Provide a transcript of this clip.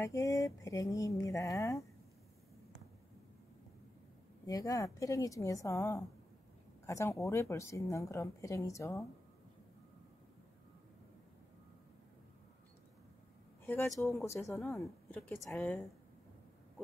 패랭이입니다. 얘가 패랭이 중에서 가장 오래 볼 수 있는 그런 패랭이죠. 해가 좋은 곳에서는 이렇게 잘